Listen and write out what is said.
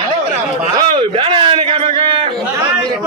ఓ, బ్యానా.